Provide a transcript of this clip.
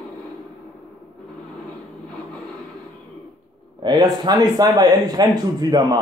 Ey, das kann nicht sein, weil er nicht rennt tut wieder mal.